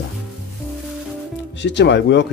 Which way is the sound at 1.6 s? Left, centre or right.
Left.